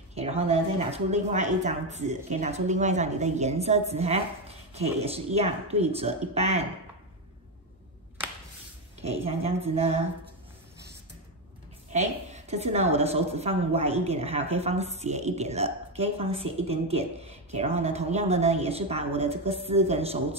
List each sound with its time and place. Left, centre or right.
0.1 s a woman's voice: centre
9.0 s a woman's voice: centre
11.9 s a woman's voice: right